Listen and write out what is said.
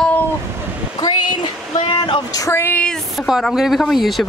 Whole green land of trees. Oh God, I'm going to become a YouTuber.